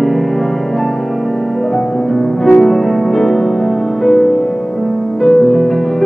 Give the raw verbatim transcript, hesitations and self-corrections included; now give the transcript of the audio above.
(no speech)